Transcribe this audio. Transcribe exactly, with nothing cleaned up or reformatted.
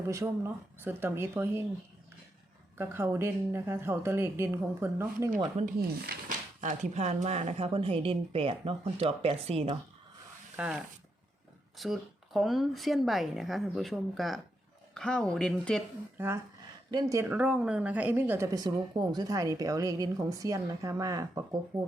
ผู้ชมเนาะสุดตำอีทพอเฮง ก็เขาเด่นนะคะเขาตะเลขเด่นของเพิ่นเนาะในงวดวันที่ อ่าที่ผ่านมานะคะเพิ่นให้เด่นแปดเนาะเพิ่นจอบแปดสี่เนาะ ก็ สูตรของเซียนใบนะคะท่านผู้ชมก็เข้าเด่นเจ็ดนะคะเด่นเจ็ดร่องหนึ่งนะคะเอมินก็จะไปสรุปโค้งสุดท้ายนี่ไปเอาเลขเด่นของเซียนนะคะ มาประกบคู่